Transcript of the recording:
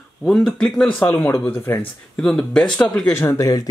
ಒಂದು ಕ್ಲಿಕ್ನಲ್ಲಿ ಸಾಲ್ವ್ ಮಾಡಬಹುದು ಫ್ರೆಂಡ್ಸ್. ಇದೊಂದು ಬೆಸ್ಟ್ ಅಪ್ಲಿಕೇಶನ್ ಅಂತ ಹೇಳ್ತೀನಿ.